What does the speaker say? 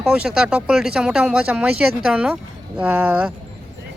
पाहू शकता, टॉप क्वालिटीच्या मोठ्या मोठ्या म्हशी आहेत मित्रांनो.